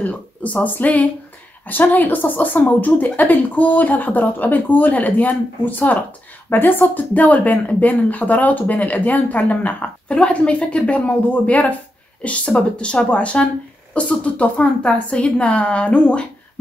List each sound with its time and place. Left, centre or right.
0.0 s speech: left